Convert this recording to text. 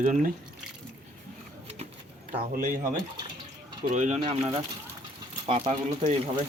প্রয়োজন নেই, তাহলেই হবে। প্রয়োজনে আপনারা পাতাগুলোতে এইভাবে।